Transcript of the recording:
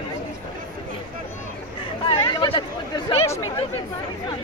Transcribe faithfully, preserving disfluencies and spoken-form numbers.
Ajde, da te podržavam. Viš mi tu.